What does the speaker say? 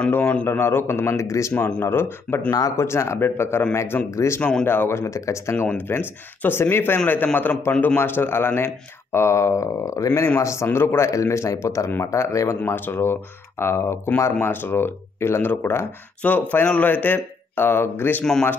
పండు అంటున్నారు, కొంతమంది గ్రీష్మ అంటున్నారు. బట్ నాకు వచ్చిన అప్డేట్ ప్రకారం మ్యాక్సిమం గ్రీష్మ ఉండే అవకాశం అయితే ఖచ్చితంగా ఉంది friends. So semi-final అయితే మాత్రం పండు మాస్టర్ అలానే రిమైనింగ్ మాస్టర్స్ అందరూ కూడా elimination అయిపోతారనమాట. Revanth master, Kumar master వీళ్ళందరూ కూడా. సో ఫైనల్లో అయితే గ్రీష్మ మాస్టర్.